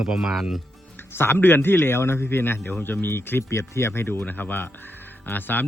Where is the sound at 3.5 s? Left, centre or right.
Left.